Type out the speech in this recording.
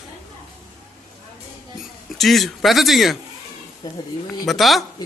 चीज पैसे चाहिए बता।